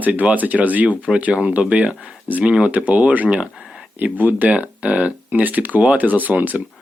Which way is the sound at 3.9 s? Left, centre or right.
Right.